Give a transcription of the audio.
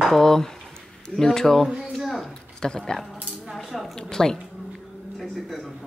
Neutral, stuff like that. Plain.